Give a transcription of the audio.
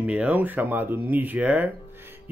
Simeão, chamado Niger,